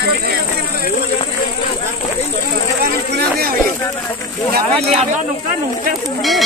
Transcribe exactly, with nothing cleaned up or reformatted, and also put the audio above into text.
ᱱᱚᱝᱠᱟ ᱱᱚᱝᱠᱟ ᱯᱩᱨᱟᱹ।